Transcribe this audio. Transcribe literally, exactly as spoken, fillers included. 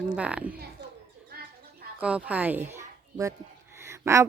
บ้าน กอไผ่เบิด มาเอา